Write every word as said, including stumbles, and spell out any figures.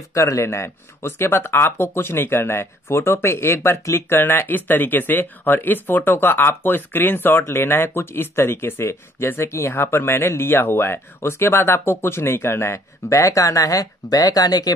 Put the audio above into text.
कर लेना है। उसके बाद आपको कुछ नहीं करना है, फोटो पे एक बार क्लिक करना है इस तरीके से और इस फोटो का आपको स्क्रीनशॉट लेना है कुछ इस तरीके से, जैसे कि यहाँ पर मैंने लिया हुआ है। उसके बाद आपको कुछ नहीं करना है, बैक आना है। बैक आने के